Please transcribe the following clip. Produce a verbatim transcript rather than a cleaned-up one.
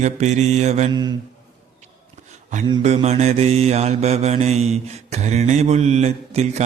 பெரியவன். அன்பு மனதை ஆள்பவனை கருணை உள்ளத்தில்.